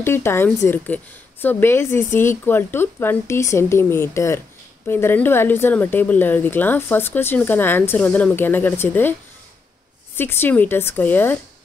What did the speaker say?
20 times இருக்குது. So base is equal to 20 centimetre. இப்போ இந்த ரெண்டு வேல்யூஸும் நம்ம டேபிளில் எழுதிக்கலாம். ஃபர்ஸ்ட் கொஸ்டினுக்கான ஆன்சர் வந்து நமக்கு என்ன கிடச்சிது? 60 metre square.